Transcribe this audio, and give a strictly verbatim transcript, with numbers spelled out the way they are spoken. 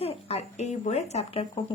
আর এই বইয়ের চ্যাপ্টার।